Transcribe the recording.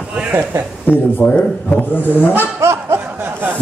Edenfire, heter den till och med.